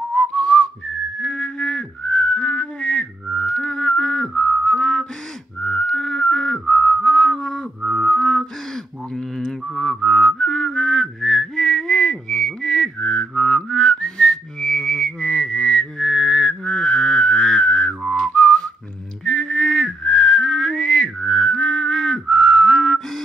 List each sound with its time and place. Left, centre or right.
0.1 s whistling: centre
5.6 s music: centre
9.1 s whistling: centre